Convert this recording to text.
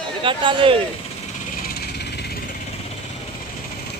కట్టాలి.